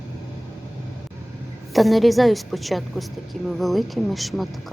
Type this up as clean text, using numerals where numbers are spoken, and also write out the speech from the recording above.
Та нарізаю спочатку з такими великими шматками.